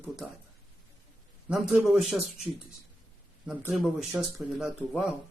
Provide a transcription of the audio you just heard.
Депутата. Нам треба весь час вчитись. Нам треба весь час приділяти увагу.